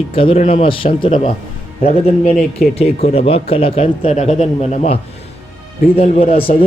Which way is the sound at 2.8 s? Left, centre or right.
Left.